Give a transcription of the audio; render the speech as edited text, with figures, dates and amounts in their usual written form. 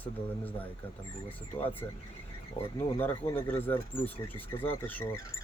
Висадили, не знаю, яка там була ситуація. От, ну, на рахунок Резерв Плюс хочу сказати, що